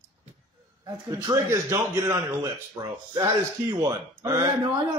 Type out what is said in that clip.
The trick is don't get it on your lips, bro. That is key one. Oh, yeah, no, I got.